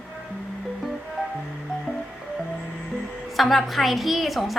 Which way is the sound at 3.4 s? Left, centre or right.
Centre.